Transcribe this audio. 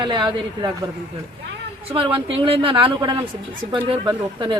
ಯಾವುದೇ ರೀತಿ ಇದಾಗಬಾರ್ದು ಅಂತ ಹೇಳಿ ಸುಮಾರು ಒಂದು ತಿಂಗಳಿಂದ ನಾನು ಕೂಡ ನಮ್ಮ ಸಿಬ್ಬಂದಿಯವರು ಬಂದು ಹೋಗ್ತಾನೆ.